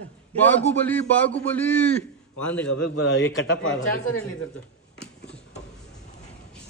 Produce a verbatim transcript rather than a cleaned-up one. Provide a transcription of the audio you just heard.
ಬಾಹುಬಲಿ ಬಾಹುಬಲಿ. ವಾಂದಿಗ ಬೇಗ ಬರ ಏ ಕಟ್ಟಪ್ಪ. ಚಾರ್ಜರ್ ಎಲ್ಲಿ ಇದ್ರದ್ದು?